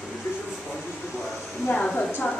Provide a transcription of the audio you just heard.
Nhà Phật cho.